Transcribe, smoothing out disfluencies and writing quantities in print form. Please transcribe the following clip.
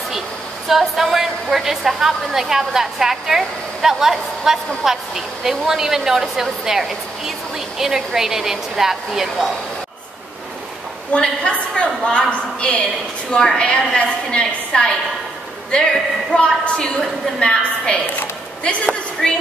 Seat. So if someone were just to hop in the cab of that tractor, that less complexity. They won't even notice it was there. It's easily integrated into that vehicle. When a customer logs in to our AFS Connect site, they're brought to the maps page. This is a screen.